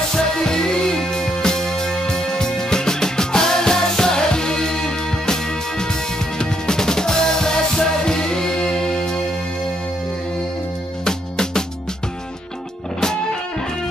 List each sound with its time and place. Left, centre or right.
0.1 s music: centre
11.1 s music: centre